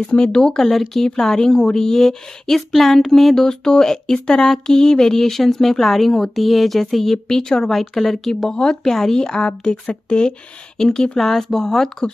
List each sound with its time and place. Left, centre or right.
0.2 s speech: centre
0.7 s speech: centre
3.4 s speech: centre